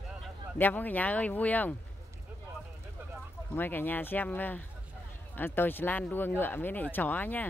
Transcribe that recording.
Đẹp không cả nhà ơi, vui không? Mời cả nhà xem Deutschland đua ngựa với lại chó nhá.